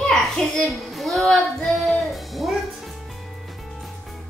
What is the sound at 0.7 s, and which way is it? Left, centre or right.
Music, centre.